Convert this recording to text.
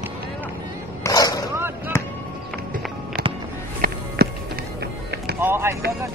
Oh, I go.